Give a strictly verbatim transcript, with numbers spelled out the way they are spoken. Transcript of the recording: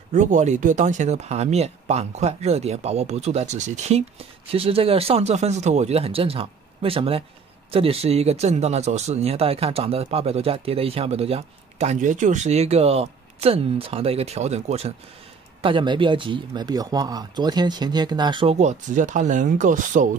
如果你对当前这个盘面板块热点把握不住的，仔细听。其实这个上证分时图我觉得很正常，为什么呢？这里是一个震荡的走势，你看大家看涨的八百多家，跌的一千二百多家，感觉就是一个正常的一个调整过程，大家没必要急，没必要慌啊。昨天前天跟大家说过，只要它能够守。